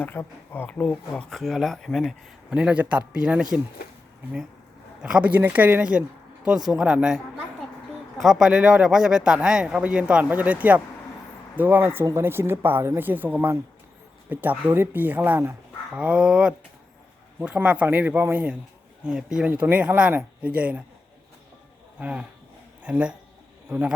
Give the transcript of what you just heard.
นะครับ ออกลูกออกเครือแล้วเห็นไหมเนี่ยวันนี้เราจะตัดปีนะนะคินเห็นไหมแต่เข้าไปยืนในใกล้ดินะคินต้นสูงขนาดไหน เข้าไปเร็วๆเดี๋ยวพ่อจะไปตัดให้เข้าไปยืนก่อนพ่อจะได้เทียบ ดูว่ามันสูงกว่าในคินหรือเปล่าเดี๋ยวในคินสูงกว่ามัน ไปจับดูที่ปีข้างล่างนะเปิด มุดเข้ามาฝั่งนี้หรือพ่อไม่เห็นนี่ปีมันอยู่ตรงนี้ข้างล่างเนี่ยใหญ่ๆนะ เห็นแล้ว ดูนะครับ